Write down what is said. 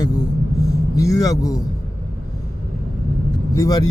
ကိုနယူးယောက်ကို Liberty.